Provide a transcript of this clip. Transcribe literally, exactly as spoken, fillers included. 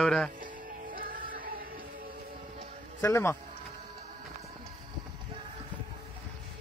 Udah. Selema.